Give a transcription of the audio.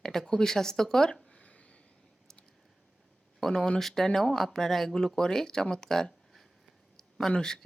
এটা খুবই স্বাস্থ্যকর। কোনো অনুষ্ঠানেও আপনারা এগুলো করে চমৎকার মানুষ।